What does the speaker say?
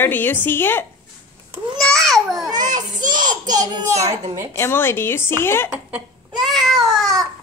Do you see it? No. I see it Is it inside the mix? Emily, do you see it? No.